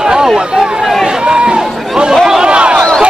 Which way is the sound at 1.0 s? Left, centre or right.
Right.